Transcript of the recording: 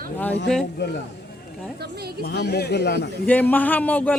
हा, इथे काय? महामोगलाना. हे महामोगल.